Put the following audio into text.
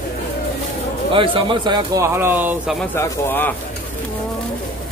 哎，10蚊11個啊，hello，10蚊11個啊。